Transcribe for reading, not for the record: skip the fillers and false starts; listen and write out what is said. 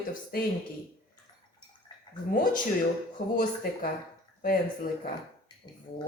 Товстенький. Вмочую хвостика пензлика.